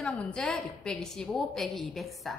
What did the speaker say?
마지막 문제 625 빼기 204.